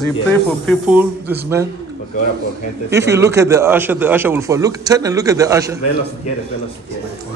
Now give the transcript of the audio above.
He pray for people, this man. Porque ora por gente. If you look at the usher, the usher will fall. Look, turn and look at the usher. Velo si quieres, velo si quieres.